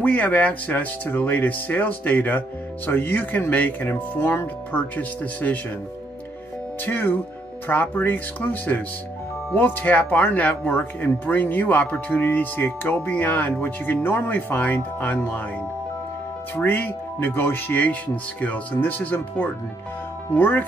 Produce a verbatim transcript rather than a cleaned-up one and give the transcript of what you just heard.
We have access to the latest sales data so you can make an informed purchase decision. Two, property exclusives. We'll tap our network and bring you opportunities that go beyond what you can normally find online. Three, negotiation skills, and this is important. We're